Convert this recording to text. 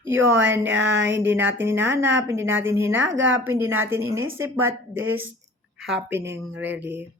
Yun, hindi natin hinanap, hindi natin hinagap, hindi natin inisip, but this happening really.